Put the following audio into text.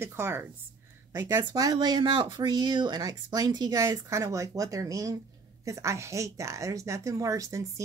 The cards. Like, that's why I lay them out for you and I explain to you guys kind of like what they mean, because I hate that. There's nothing worse than seeing.